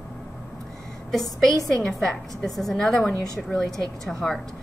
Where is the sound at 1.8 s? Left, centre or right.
Centre.